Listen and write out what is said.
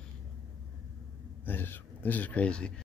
This is crazy.